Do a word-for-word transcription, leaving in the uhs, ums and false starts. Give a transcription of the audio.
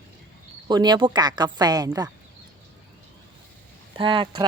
พวกเนี้ยพวกกากกาแฟเห็นปะ ถ้าใคร